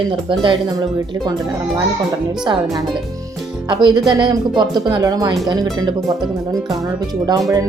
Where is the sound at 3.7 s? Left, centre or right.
Right.